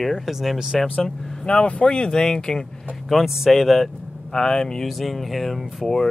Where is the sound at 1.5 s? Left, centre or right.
Left.